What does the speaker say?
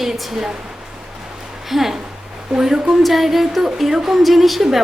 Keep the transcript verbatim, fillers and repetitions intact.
চেয়েছিলাম। হ্যাঁ, ওই রকম জায়গায় তো এরকম জিনিসই।